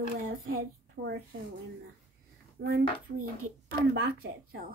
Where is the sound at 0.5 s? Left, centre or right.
Right.